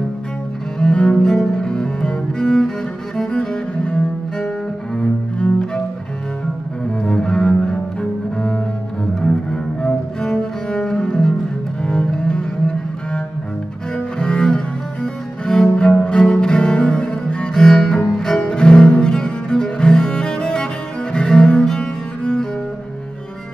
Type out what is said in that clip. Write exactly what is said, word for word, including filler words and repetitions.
(no speech)